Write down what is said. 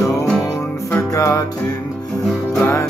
Stone forgotten, blind.